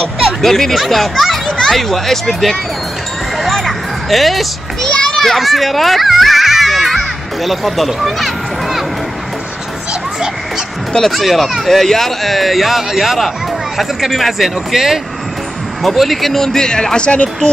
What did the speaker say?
دور مين يختار؟ أيوه، إيش بدك؟ سيارة. إيش؟ سيارة. تلعبوا سيارات؟ يلا يلا تفضلوا. ثلاث سيارات. يارا حتركبي مع زين، okay؟ ما بقول لك انه انت عشان الطول.